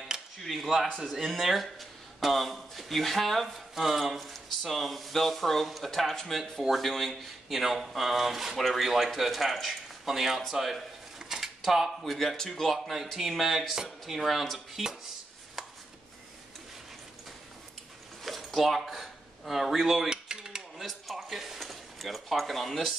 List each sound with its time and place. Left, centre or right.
0.4 s speech: centre
18.2 s a sound: centre
20.2 s dishes: centre
20.7 s speech: centre